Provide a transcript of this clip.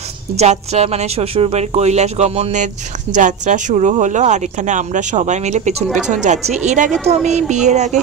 যাত্রা মানে শ্বশুরবাড়ি কৈলাস গমনের যাত্রা শুরু হলো। আর এখানে আমরা সবাই মিলে পেছন পেছন যাচ্ছি। এর আগে তো আমি বিয়ের আগে